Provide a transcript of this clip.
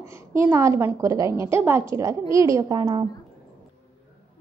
ഇനി 4 മണിക്കൂർ കഴിഞ്ഞിട്ട് ബാക്കിയുള്ള വീഡിയോ കാണാം.